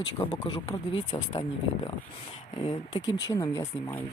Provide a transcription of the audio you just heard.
Або кажу, продивіться останнє відео. Таким чином я знімаю.